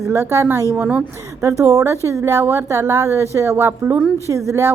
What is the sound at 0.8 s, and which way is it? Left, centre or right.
Speech, centre.